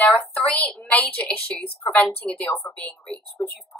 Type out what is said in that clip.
There are three major issues preventing a deal from being reached, which you've